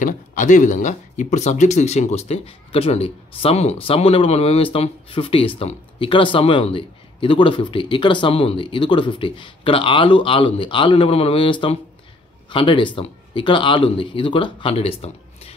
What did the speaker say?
ఓకేనా? అదేవిధంగా ఇప్పుడు సబ్జెక్ట్స్ విషయంకి వస్తే ఇక్కడ చూడండి, సమ్ ఉన్నప్పుడు మనం ఏమి ఇస్తాం? 50 ఇస్తాం. ఇక్కడ సమ్మే ఉంది, ఇది కూడా 50. ఇక్కడ సమ్ ఉంది, ఇది కూడా 50. ఇక్కడ ఆలు ఆలు ఉంది, ఆలు ఉన్నప్పుడు మనం ఏమి ఇస్తాం? 100 ఇస్తాం. ఇక్కడ ఆలు ఉంది, ఇది కూడా 100 ఇస్తాం.